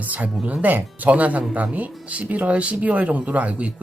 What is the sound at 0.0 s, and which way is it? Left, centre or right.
Speech, right.